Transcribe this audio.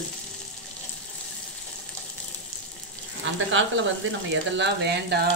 அந்த காலத்தில் வந்து நம்ம எதெல்லாம் வேண்டாம்.